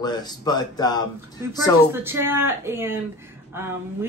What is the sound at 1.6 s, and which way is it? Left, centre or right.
Speech, centre.